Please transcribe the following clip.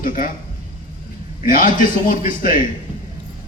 होतं का? आणि आज जे समोर दिसतंय.